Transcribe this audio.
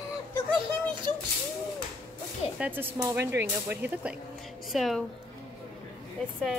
Look at him, he's so cute. Okay. That's a small rendering of what he looked like. So it says.